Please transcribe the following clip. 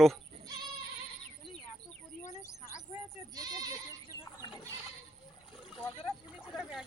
এত পরিমাণে শাক হয়েছে, দেখে যেতে ইচ্ছে করছে না। কতটা তুলেছে দেখো।